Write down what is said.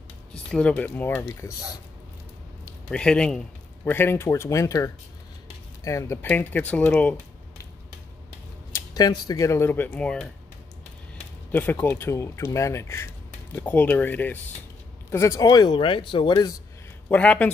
Just a little bit more because we're heading towards winter, and the paint gets a little, tends to get a little bit more difficult to manage the colder it is, because it's oil, right? So what happens